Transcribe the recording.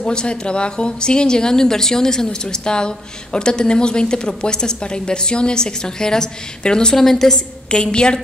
Bolsa de trabajo, siguen llegando inversiones a nuestro estado. Ahorita tenemos 20 propuestas para inversiones extranjeras, pero no solamente es que inviertan.